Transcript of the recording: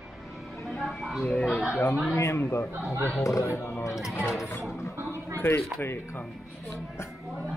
イエーイ、ヤンミエムが食べ放題なのです。可以可以看。